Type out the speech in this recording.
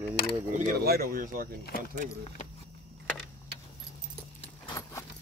Let me get a light over here so I can untangle this.